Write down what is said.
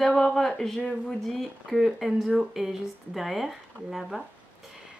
D'abord, je vous dis que Enzo est juste derrière, là-bas.